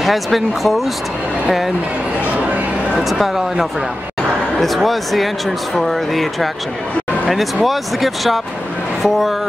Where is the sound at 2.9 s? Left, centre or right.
Centre.